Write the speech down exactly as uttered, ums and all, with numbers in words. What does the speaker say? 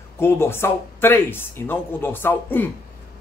Com o dorsal três e não com o dorsal um.